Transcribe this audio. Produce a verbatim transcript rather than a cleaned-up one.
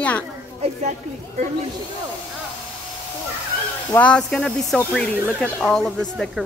Yeah. Exactly. Early. Wow, it's gonna be so pretty. Look at all of this decoration.